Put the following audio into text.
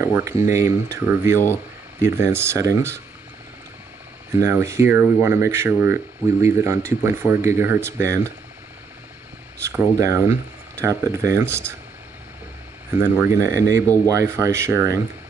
Network name to reveal the advanced settings. And now here we want to make sure we leave it on 2.4 gigahertz band. Scroll down, tap advanced, and then we're going to enable Wi-Fi sharing.